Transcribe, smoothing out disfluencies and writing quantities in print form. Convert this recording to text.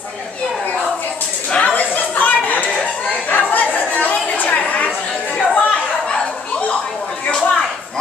I was just part of it. I wasn't the main attraction. Your wife. Your wife.